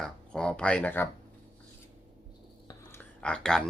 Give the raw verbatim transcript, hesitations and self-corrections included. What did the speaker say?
ขออภัยนะครับ อาการ